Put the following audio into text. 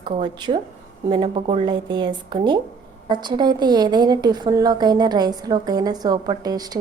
వేసుకోవచ్చు. మినపగుళ్ళు అయితే వేసుకుని పచ్చడి అయితే ఏదైనా టిఫిన్లోకైనా రైస్లోకైనా సూపర్ టేస్ట్.